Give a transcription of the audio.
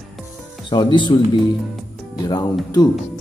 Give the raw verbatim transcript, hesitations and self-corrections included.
So this will be the round two.